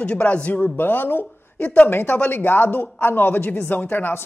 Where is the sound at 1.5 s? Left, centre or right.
Left.